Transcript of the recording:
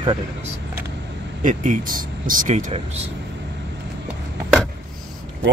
Predators. It eats mosquitoes.